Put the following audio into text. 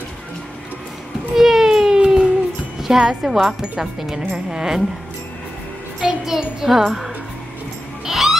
Yay! She has to walk with something in her hand. Oh.